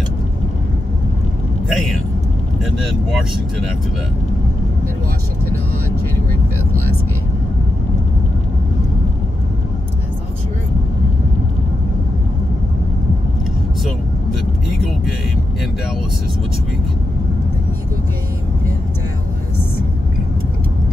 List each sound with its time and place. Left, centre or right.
1.7 s speech: centre